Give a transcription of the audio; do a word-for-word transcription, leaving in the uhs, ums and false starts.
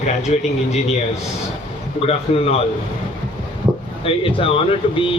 Graduating engineers. Good afternoon, all. It's an honor to be.